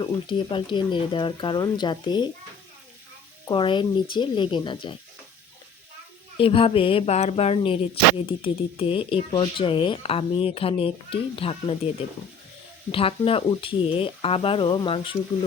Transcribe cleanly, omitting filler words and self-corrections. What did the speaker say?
উল্টিয়ে পাল্টিয়ে নেড়ে দেওয়ার কারণ যাতে কড়াইয়ের নিচে লেগে না যায়। এভাবে বারবার নেড়ে চেড়ে দিতে দিতে এ পর্যায়ে আমি এখানে একটি ঢাকনা দিয়ে দেব। ঢাকনা উঠিয়ে আবারও মাংসগুলো।